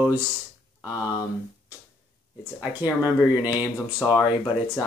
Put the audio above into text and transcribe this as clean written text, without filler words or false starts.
It's I can't remember your names. I'm sorry, but it's